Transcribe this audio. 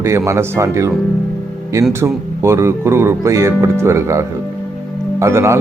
மனசான்றிலும் இன்றும் ஒரு குறுகுறுப்பை ஏற்படுத்தி வருகிறார்கள். அதனால்